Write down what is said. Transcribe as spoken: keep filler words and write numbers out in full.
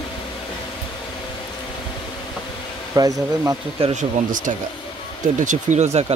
Price হবে মাত্র তেরোশো পঞ্চাশ টাকা। তো এটা হচ্ছে ফিরোজা কালার।